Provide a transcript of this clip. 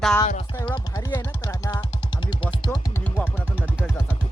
आता रस्ता एवढा भारी आहे ना, तर आता आम्ही बसतो, निघू आपण आता नदीकडे जातात.